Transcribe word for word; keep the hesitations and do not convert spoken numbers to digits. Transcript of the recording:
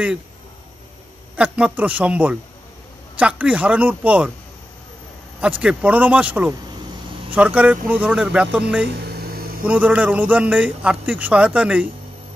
একমাত্র সম্বল। চাকরি হারানোর পর আজকে পনেরো মাস হলো সরকারের কোনো ধরনের বেতন নেই, কোনো ধরনের অনুদান নেই, আর্থিক সহায়তা নেই।